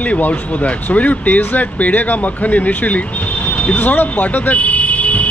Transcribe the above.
Vouch for that. So when you taste that pede ka makhan initially, it's a sort of butter that